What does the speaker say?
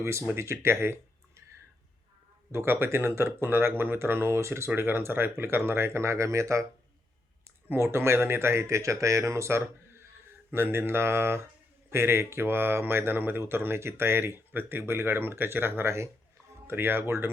20मध्ये चिठ्ठी आहे. दुखापतीनंतर पुनरागमन मित्रांनो शिरसोडीकरांचा रायफल करणार आहे, कारण आगामी आता मोठं मैदान येत आहे. त्याच्या तयारीनुसार नंदींना फेरे किंवा मैदानामध्ये उतरवण्याची तयारी प्रत्येक बैलगाडा मालकाची राहणार आहे. तर या गोल्डन.